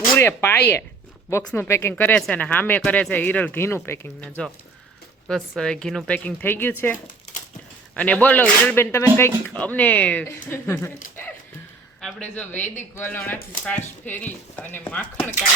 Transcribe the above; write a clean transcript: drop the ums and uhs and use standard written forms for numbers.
પૂરે પાયે બોક્સનું પેકિંગ કરે છે અને સામે કરે છે હિરલ ઘીનું પેકિંગ. ને જો, બસ હવે ઘીનું પેકિંગ થઈ ગયું છે. અને બોલો હિરલબેન, તમે કંઈક અમને. આપણે જો વૈદિક વલોણાથી છાશ ફેરી અને માખણ.